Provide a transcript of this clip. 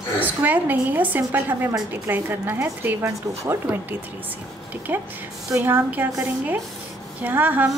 Square नहीं है, simple हमें मल्टीप्लाई करना है 312 को 23 से, ठीक है। तो यहाँ हम क्या करेंगे, यहाँ हम